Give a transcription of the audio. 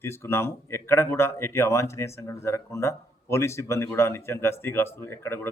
తీసుకున్నాము. ఎక్కడ కూడా ఎట్టి అవాంఛనీయ సంఘటనలు జరగకుండా పోలీస్ సిబ్బంది కూడా నిత్యం గస్తీ కాస్తూ ఎక్కడ కూడా.